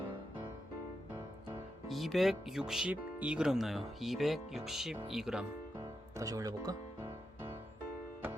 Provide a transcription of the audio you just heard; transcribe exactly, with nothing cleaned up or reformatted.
이백육십이 그램 나요. 이백육십이 그램. 다시 올려볼까?